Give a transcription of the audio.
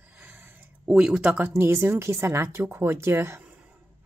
Új utakat nézünk, hiszen látjuk, hogy